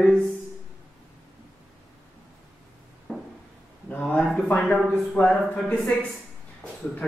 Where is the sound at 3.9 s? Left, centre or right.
Centre.